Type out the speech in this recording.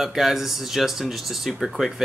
Up guys, this is Justin, just a super quick